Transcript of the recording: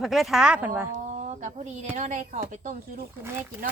เพิ่นก็เลยท้าเพิ่นว่า โอ้กับพอดีเลยเนาะได้เข้าไปต้มสู่ลูกสู่เมียกินเนาะ